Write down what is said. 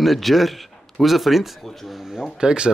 Manager. Hoe is het, vriend? Goed, jongen, met jou? Kijk eens.